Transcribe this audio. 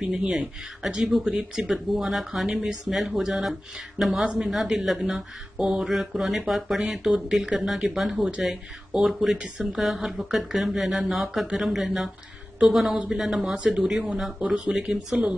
नहीं आई। अजीब व गरीब सी बदबू आना, खाने में स्मेल हो जाना, नमाज में ना दिल लगना और कुरान पाक पढ़ें तो दिल करना कि बंद हो जाए और पूरे जिस्म का हर वक्त गर्म रहना, नाक का गर्म रहना, तौबा नाउज़ बिल्लाह नमाज से दूरी होना और रसूल करीम सल्लल्लाहु।